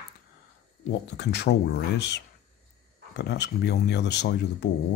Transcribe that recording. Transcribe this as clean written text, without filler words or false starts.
what the controller is, but that's going to be on the other side of the board.